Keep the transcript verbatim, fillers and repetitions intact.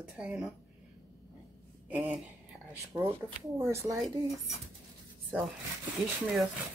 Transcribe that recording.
Container, and I scrub the floors like this. So Ishmael.